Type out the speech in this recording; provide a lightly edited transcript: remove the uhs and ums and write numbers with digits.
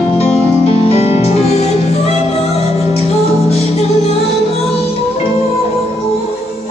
Pwede bang ikaw na lang ang bubuo?